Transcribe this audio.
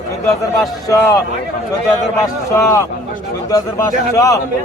14,500, 14,500, 14,500।